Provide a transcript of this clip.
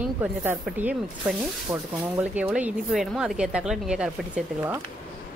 கொஞ்சம் கருப்பட்டியும் மிக்ஸ் பண்ணி போட்டுக்கோங்க. உங்களுக்கு எவ்வளோ இனிப்பு வேணுமோ அதுக்கு ஏற்றாக்கில் நீங்கள் கருப்பட்டி சேர்த்துக்கலாம்.